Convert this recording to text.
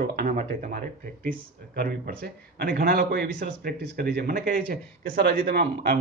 આના માટે તમારે પ્રેક્ટિસ કરવી પડશે. અને ઘણા લોકો એવી સરસ પ્રેક્ટિસ કરી છે, મને કહે છે કે સર, હજી તમે.